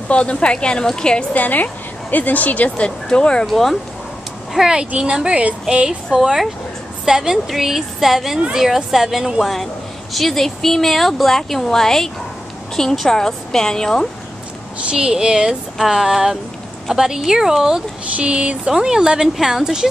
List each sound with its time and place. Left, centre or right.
0.1 s a woman's voice: left
1.3 s a woman's voice: left
3.1 s a woman's voice: centre
3.4 s a woman's voice: centre
4.6 s speech: centre
6.1 s a woman's voice: centre
14.9 s speech: centre
18.1 s speech: right
18.7 s speech: centre